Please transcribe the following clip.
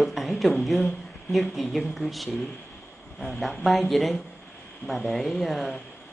Ải Trùng Dương như Kỳ Dân cư sĩ đã bay về đây mà để.